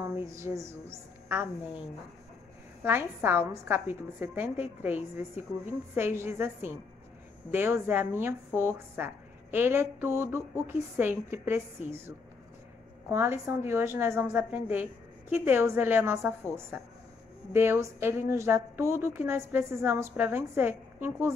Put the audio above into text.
Nome de Jesus. Amém. Lá em Salmos, capítulo 73, versículo 26, diz assim: Deus é a minha força, Ele é tudo o que sempre preciso. Com a lição de hoje, nós vamos aprender que Deus, Ele é a nossa força. Deus, Ele nos dá tudo o que nós precisamos para vencer, inclusive.